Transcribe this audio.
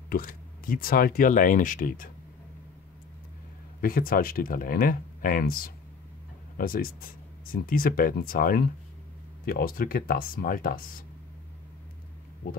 Durch die Zahl, die alleine steht. Welche Zahl steht alleine? 1. Also sind diese beiden Zahlen die Ausdrücke das mal das. Oder